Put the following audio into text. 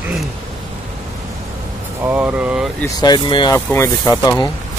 और इस साइड में आपको मैं दिखाता हूँ।